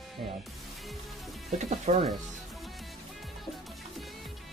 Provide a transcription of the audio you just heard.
Hang on. Look at the furnace.